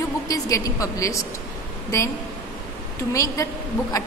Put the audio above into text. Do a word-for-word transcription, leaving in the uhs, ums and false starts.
New book is getting published, then to make that book.